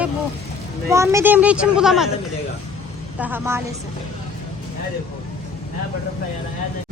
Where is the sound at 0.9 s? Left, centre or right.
Centre.